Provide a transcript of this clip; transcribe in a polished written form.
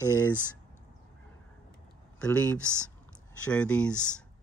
is the leaves show these